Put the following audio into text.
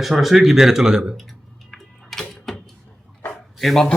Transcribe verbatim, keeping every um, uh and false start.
সরাসরি ডিভিআরে চলে যাবে। এর মাধ্যমে।